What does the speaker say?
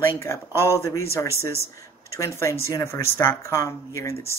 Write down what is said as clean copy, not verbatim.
Link up all the resources, twinflamesuniverse.com, here in the